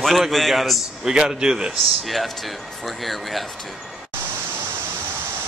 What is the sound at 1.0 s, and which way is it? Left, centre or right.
Speech, centre.